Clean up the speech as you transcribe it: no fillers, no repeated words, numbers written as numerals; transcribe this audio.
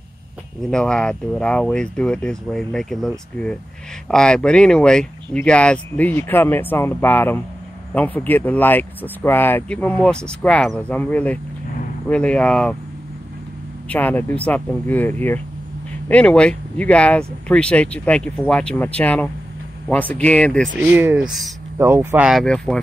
You know how I do it. I always do it this way, make it look good. All right, but anyway, you guys leave your comments on the bottom. Don't forget to like, subscribe, give me more subscribers. I'm really, really trying to do something good here. Anyway, you guys, appreciate you. Thank you for watching my channel. Once again, this is the 05 F-150.